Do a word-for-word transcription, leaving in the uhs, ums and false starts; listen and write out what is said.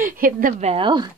Hit the bell.